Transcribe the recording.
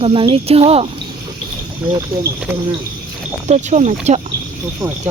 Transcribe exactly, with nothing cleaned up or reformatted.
Mà đi cho tôi cho mà cho.